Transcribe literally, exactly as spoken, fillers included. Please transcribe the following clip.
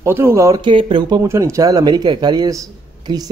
Otro jugador que preocupa mucho a la hinchada de la América de Cali es Cristian.